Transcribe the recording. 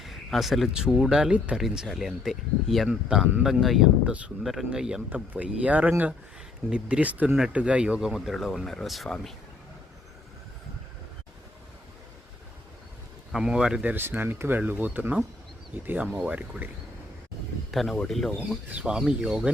అసలు చూడాలి, తరించాలి అంతే. ఎంత అందంగా, ఎంత సుందరంగా, ఎంత వయ్యారంగా నిద్రిస్తున్నట్టుగా యోగముద్రలో ఉన్నారు స్వామి. అమ్మవారి దర్శనానికి వెళ్ళబోతున్నాం. ఇది అమ్మవారి గుడి. తన ఒడిలో స్వామి యోగ.